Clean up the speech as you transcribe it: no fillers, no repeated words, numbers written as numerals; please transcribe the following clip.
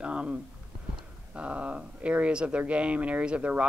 areas of their game and areas of their roster.